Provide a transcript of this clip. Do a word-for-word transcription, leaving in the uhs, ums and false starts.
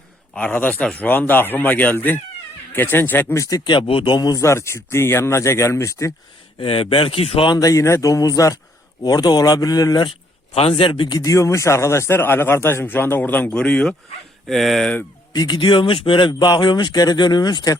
Arkadaşlar şu anda aklıma geldi. Geçen çekmiştik ya, bu domuzlar çiftliğin yanınaca gelmişti. Ee, belki şu anda yine domuzlar orada olabilirler. Panzer bir gidiyormuş arkadaşlar. Ali kardeşim şu anda oradan görüyor. Ee, bir gidiyormuş, böyle bir bakıyormuş, geri dönüyormuş. Tek.